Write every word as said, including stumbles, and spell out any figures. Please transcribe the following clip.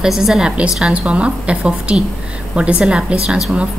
S is the Laplace transform of f of t. What is the Laplace transform of